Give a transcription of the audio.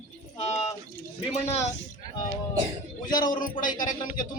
ಭೀಮಣ್ಣ ಪೂಜಾರ್ ಅವರನ್ನು ಕೂಡ ಈ ಕಾರ್ಯಕ್ರಮಕ್ಕೆ ತುಂಬ.